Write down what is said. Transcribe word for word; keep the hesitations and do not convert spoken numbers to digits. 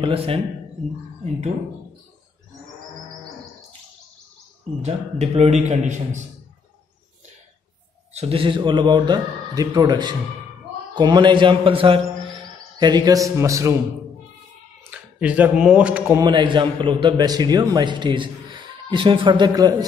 Plus n into the diploidy conditions. So this is all about the reproduction. Common examples are Agaricus mushroom is the most common example of the Basidiomycetes. इसमें further.